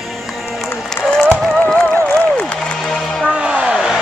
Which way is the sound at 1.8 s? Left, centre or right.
Left.